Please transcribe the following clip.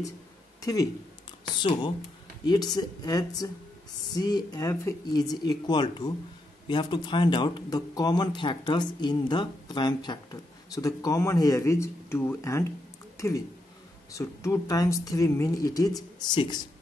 3. So its HCF is equal to, we have to find out the common factors in the prime factor. So the common here is 2 and 3. So 2 times 3 mean it is 6.